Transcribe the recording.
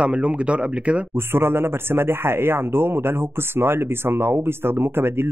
عمل لهم جدار قبل كده، والصورة اللي أنا برسمها دي حقيقية عندهم، وده الهوك الصناعي اللي بيصنعوه بيستخدموه كبديل.